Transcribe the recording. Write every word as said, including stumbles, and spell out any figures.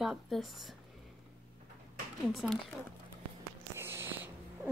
Got this in Central.